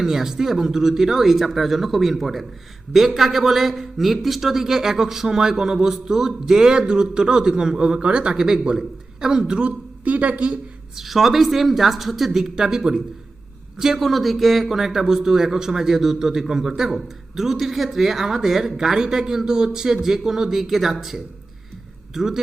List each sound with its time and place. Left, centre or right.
0.0 s a man's voice: centre; by 10.6 s right
10.9 s a man's voice: centre